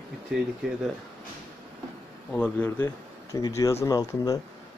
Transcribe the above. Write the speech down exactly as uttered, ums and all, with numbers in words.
Bir tehlikeye de olabilirdi. Çünkü cihazın altında.